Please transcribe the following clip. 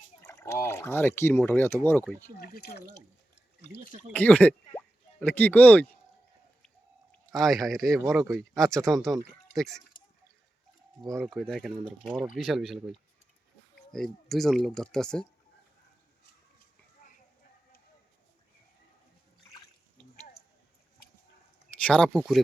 আরে কি মোটর এত বড় কই, কি ওরে, এটা কি কই? আয় হায় রে বড় কই। আচ্ছা থন থন দেখছি বড় কই। দেখেন বন্ধুরা, বড় বিশাল বিশাল কই। এই দুইজন লোক ধরতে আছে। সারা পুকুরে।